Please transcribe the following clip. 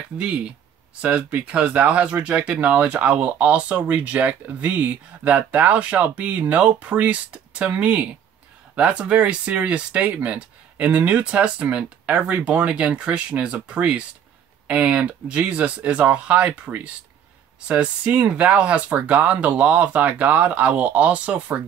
Thee. Says, because thou hast rejected knowledge, I will also reject thee, that thou shalt be no priest to me. That's a very serious statement. In the New Testament, every born-again Christian is a priest, and Jesus is our high priest. It says, seeing thou hast forgotten the law of thy God, I will also forget.